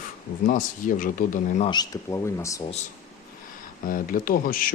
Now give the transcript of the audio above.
В нас є вже доданий наш тепловий насос. Для того, щоб